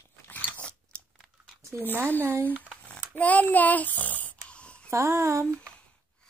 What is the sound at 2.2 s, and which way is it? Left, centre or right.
Speech, right.